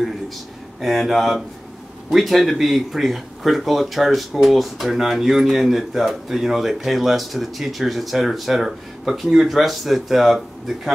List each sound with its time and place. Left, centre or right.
0.7 s speech: centre